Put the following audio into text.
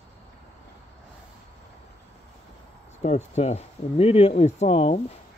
Starts to immediately foam.